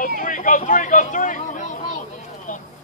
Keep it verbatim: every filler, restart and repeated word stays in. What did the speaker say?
Go three, go three, go three.